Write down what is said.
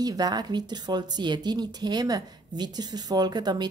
Weg weiter vollziehen, deine Themen weiterverfolgen, damit